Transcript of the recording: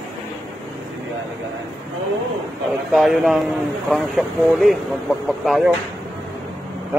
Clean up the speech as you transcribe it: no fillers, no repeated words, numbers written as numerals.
Palit tayo ng crankshaft pulley. Magbakbak tayo.